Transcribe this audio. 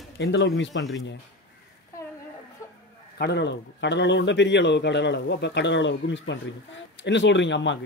எந்த அளவுக்கு மிஸ் பண்ணுறீங்க? கடல் அளவுக்கு. கடல் அளவுன்னா பெரிய அளவு, கடல் அளவு. அப்போ கடல் அளவுக்கு மிஸ் பண்ணுறீங்க. என்ன சொல்கிறீங்க அம்மாவுக்கு?